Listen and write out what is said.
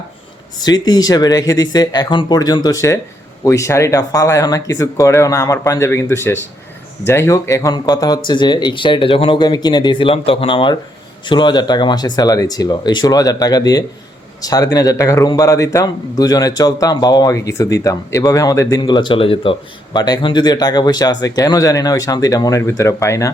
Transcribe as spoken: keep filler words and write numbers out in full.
স্মৃতি হিসেবে রেখে দিছে। এখন পর্যন্ত সে ওই শাড়িটা ফালায়ও না, কিছু করেও না। আমার পাঞ্জাবি কিন্তু শেষ। যাই হোক, এখন কথা হচ্ছে যে এই শাড়িটা যখন ওকে আমি কিনে দিয়েছিলাম তখন আমার ষোলো হাজার টাকা মাসে স্যালারি ছিল। এই ষোলো হাজার টাকা দিয়ে সাড়ে তিন হাজার টাকা রুম ভাড়া দিতাম, দুজনে চলতাম, বাবা মাকে কিছু দিতাম, এভাবে আমাদের দিনগুলো চলে যেত। বাট এখন যদিও টাকা পয়সা আছে, কেন জানি না ওই শান্তিটা মনের ভিতরে পাই না।